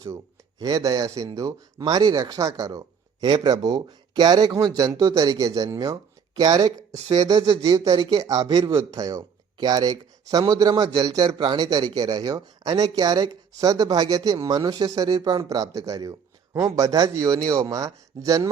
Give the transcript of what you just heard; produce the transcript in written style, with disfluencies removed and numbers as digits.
છું. હે દયા સિંધુ, મારી રક્ષા કરો. હે પ્રભુ, ક્યારેક હું જંતુ તરીકે જન્મ્યો, ક્યારેક સ્વેદજ જીવ તરીકે આવિર્ભૂત થયો, ક્યારેક સમુદ્રમાં જલચર પ્રાણી તરીકે રહ્યો અને ક્યારેક સદભાગ્યથી મનુષ્ય શરીર પણ પ્રાપ્ત કર્યું. હું બધા જ યોનિઓમાં જન્મ.